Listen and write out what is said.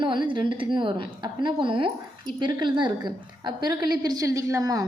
வந்து ரெண்டுத்துக்குமே வரும். அப்போ என்ன பண்ணுவோம்? இப்போ பெருக்கல் தான் இருக்குது. அப்போ பெருக்கலே பிரித்து எழுதிக்கலாமா?